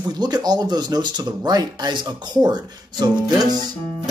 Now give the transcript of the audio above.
If we look at all of those notes to the right as a chord, so this,